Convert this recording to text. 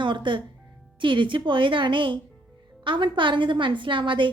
ഓർത്ത് ചിരിച്ചു പോയതാണേ. അവൻ പറഞ്ഞത് മനസ്സിലാവാതെ.